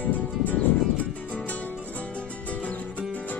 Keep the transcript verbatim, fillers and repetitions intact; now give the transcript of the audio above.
(no speech)